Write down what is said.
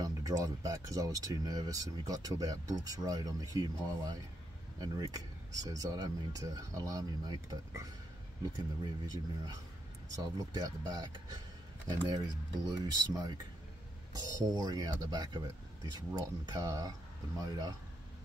To drive it back because I was too nervous, and we got to about Brooks Road on the Hume Highway, and Rick says, I don't mean to alarm you, mate, but look in the rear vision mirror. So I've looked out the back, and there is blue smoke pouring out the back of it. This rotten car, the motor.